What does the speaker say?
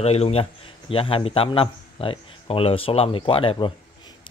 Luôn nha, giá 28 năm. Đấy, còn L65 thì quá đẹp rồi.